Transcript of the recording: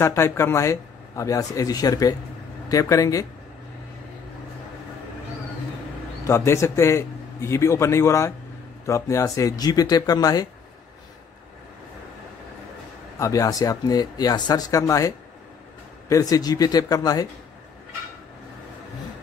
Type करना है। आप यहाँ से एजी शेयर पे टैप करेंगे तो आप देख सकते हैं ये भी ओपन नहीं हो रहा है। तो आपने यहाँ से जी पे टैप करना है। अब यहाँ से आपने यहाँ सर्च करना है, फिर से जी पे टैप करना है।